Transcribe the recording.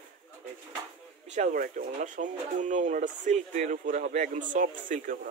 এই যে বিশাল বড় একটা ওড়না, সম্পূর্ণ ওড়নাটা সিল্কের উপরে হবে, একদম সফট সিল্কের উপরে।